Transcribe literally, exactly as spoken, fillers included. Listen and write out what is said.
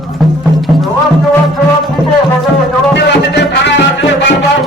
জবাব, জবাব, জবাব দিতে হবে, জবাব। আদিবাসীদের থানায় আসলে বারবার।